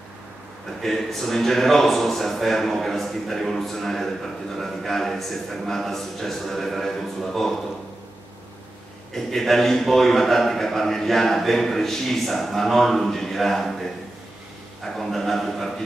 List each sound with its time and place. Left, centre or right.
0.8 s a man's voice: centre
9.1 s a man's voice: centre